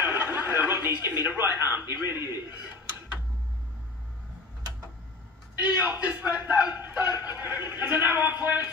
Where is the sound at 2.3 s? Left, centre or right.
Right.